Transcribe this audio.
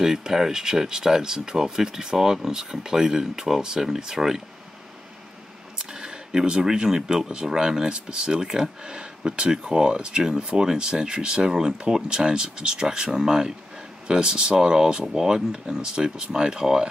Achieved parish church status in 1255 and was completed in 1273. It was originally built as a Romanesque basilica with two choirs. During the 14th century, several important changes of construction were made. First, the side aisles were widened and the steeples made higher.